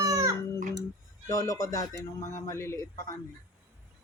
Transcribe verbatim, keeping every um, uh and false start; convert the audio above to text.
Lolo ko dati nung mga maliliit pa kami.